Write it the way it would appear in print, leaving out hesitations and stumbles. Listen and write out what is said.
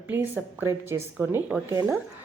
Please subscribe చేసుకోండి, ఓకేనా?